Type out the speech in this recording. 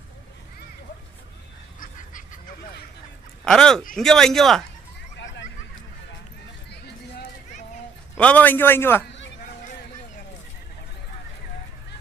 அரோ, இங்கே வா, இங்கே வா, வா வா, இங்கே வா, இங்கே வா.